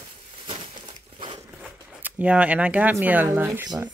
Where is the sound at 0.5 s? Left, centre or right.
Right.